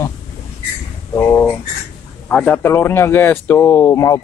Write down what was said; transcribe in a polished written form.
Tuh, ada telurnya guys, tuh mau.